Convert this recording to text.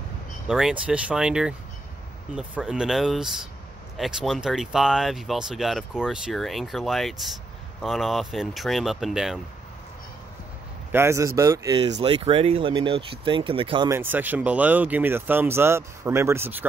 Lowrance fish finder in the front, in the nose, X135. You've also got, of course, your anchor lights on, off, and trim up and down. Guys, this boat is lake ready. Let me know what you think in the comment section below. Give me the thumbs up. Remember to subscribe.